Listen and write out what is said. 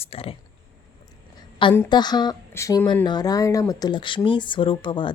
ಅಂತಹ ಶ್ರೀಮನ್ನಾರಾಯಣ ಮತ್ತು ಲಕ್ಷ್ಮೀ ಸ್ವರೂಪವಾದ.